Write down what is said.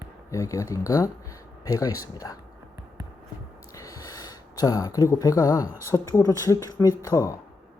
여기 어딘가 배가 있습니다. 자, 그리고 배가 서쪽으로 7km.